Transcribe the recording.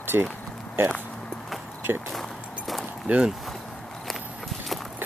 T F. Check. Done.